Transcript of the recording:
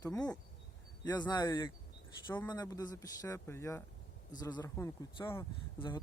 Тому я знаю, що в мене буде за підщепи, я з розрахунку цього заготовлю.